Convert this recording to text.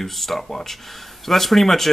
Stopwatch. So that's pretty much it.